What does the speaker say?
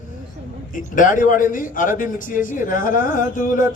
Daddy వాడింది అరబీ mix చేసి రహలా.